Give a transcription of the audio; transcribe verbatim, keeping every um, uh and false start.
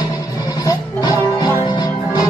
둘, 셋, 따다, one.